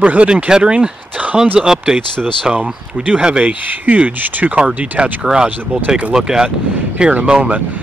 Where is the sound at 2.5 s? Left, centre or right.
Right.